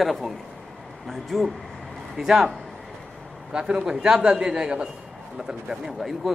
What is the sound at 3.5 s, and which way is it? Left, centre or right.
A man's voice, centre.